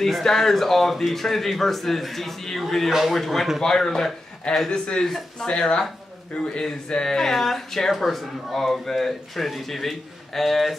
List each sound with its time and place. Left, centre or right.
0.0 s speech: centre
3.6 s speech: centre
4.6 s speech: left
5.0 s speech: centre
5.5 s speech: left; by 10.8 s centre